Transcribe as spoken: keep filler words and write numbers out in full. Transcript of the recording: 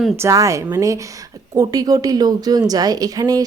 যায়, মানে কোটি কোটি লোকজন যায় এখানে।